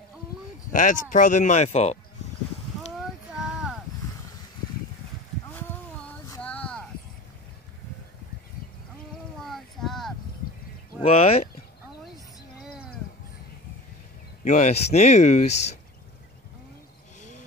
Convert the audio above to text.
That's probably my fault. What? You want to snooze?